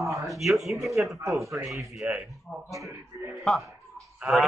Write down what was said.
You can get the full pretty easy, eh? Huh.